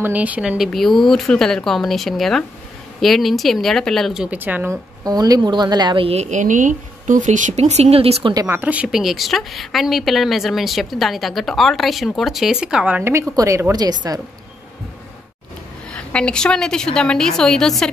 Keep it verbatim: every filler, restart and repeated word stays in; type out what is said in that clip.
Combination అండి, beautiful colour combination కదా. ఏడు నుంచి ఎనిమిదేళ్ల పిల్లలకు చూపించాను. ఓన్లీ మూడు వందల యాభై, any two free shipping. Single తీసుకుంటే మాత్రం shipping extra. And మీ పిల్లల మెజర్మెంట్స్ చెప్తే దానికి తగ్గట్టు ఆల్టరేషన్ కూడా చేసి కావాలంటే మీకు కొరియర్ కూడా చేస్తారు. And next one అయితే చూద్దామండి. సో ఇది వచ్చేసరికి.